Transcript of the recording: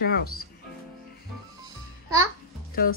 Your house. Huh? Tell us.